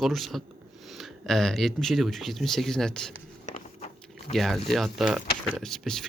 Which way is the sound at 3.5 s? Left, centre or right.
Left.